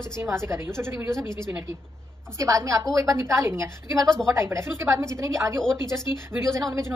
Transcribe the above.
16 वहां से कर रही हूँ। छोटी छोटी वीडियोस हैं 20-20 मिनट की। उसके बाद में आपको वो एक बार निपटा लेनी है क्योंकि हमारे पास बहुत टाइम पड़ा है। फिर उसके बाद में जितने भी आगे और टीचर्स की वीडियोस है ना, उनमें।